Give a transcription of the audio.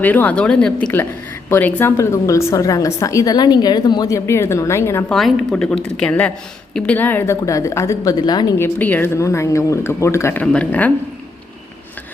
வெறும் அதோடு நிறுத்திக்கல. இப்போ ஒரு எக்ஸாம்பிளுக்கு உங்களுக்கு சொல்கிறாங்க. இதெல்லாம் நீங்கள் எழுதும் போது எப்படி எழுதணும்னா, இங்கே நான் பாயிண்ட் போட்டு கொடுத்துருக்கேன்ல, இப்படிலாம் எழுதக்கூடாது. அதுக்கு பதிலாக நீங்கள் எப்படி எழுதணும்னு நான் இங்கே உங்களுக்கு போட்டு காட்டுறேன் பாருங்க.